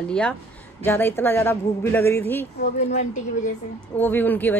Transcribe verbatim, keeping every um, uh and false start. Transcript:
लिया। ज़्यादा इतना ज़्यादा भूख भी लग रही थी, वो भी उन आंटी की वजह से। वो भी उनकी वजह।